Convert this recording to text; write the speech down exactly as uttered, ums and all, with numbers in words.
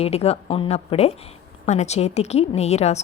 వేడిగా ఉన్నప్పుడే మన చేతికి నెయ్యి రాసు.